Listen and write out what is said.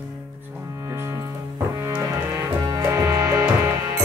(no speech)